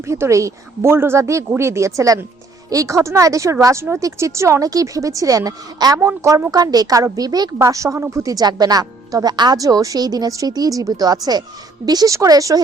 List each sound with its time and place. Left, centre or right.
0.1 s speech: right
4.7 s a woman's voice: right
11.9 s speech: right